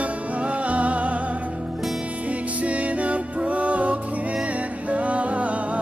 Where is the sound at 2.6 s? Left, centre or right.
Right.